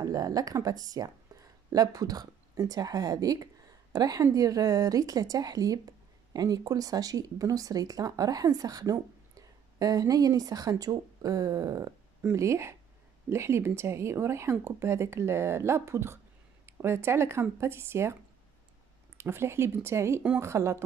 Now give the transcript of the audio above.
La crème pâtissière، la poudre نتاعها هذيك. رايحة ندير ريتله تاع حليب، يعني كل sachet بنص ريتله. راح نسخنو. هنايا راني سخنتو مليح الحليب نتاعي، ورايحه نكب هذاك la poudre تاع la crème pâtissière في الحليب نتاعي ونخلط.